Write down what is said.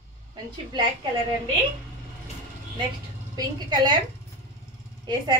మంచి black colour అండి. Next pink colour. ఏ శారీ.